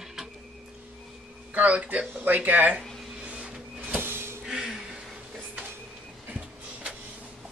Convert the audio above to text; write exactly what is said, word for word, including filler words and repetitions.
Garlic dip, like a.